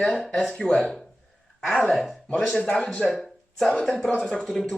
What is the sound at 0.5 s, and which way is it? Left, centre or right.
Speech, left.